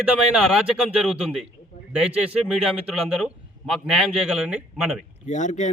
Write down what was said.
విధమైన అరాచకం జరుగుతుంది. దయచేసి మీడియా మిత్రులందరూ మాకు న్యాయం చేయగలరని మనవి.